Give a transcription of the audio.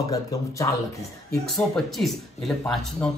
ઘાત કે હું 4 લખીશ. 125 એટલે 5નો.